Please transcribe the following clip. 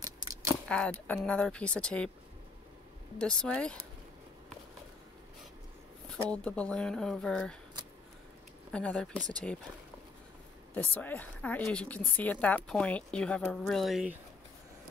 Add another piece of tape this way. Fold the balloon over, another piece of tape this way. As you can see at that point, you have a really